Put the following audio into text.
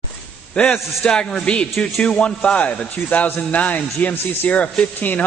This is Stock Number B2215, a 2009 GMC Sierra 1500.